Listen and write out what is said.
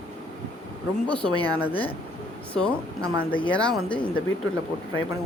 ரொம்ப சுவையானது. ஸோ நம்ம அந்த எறா வந்து இந்த பீட்ரூட்டில் போட்டு ட்ரை பண்ணி.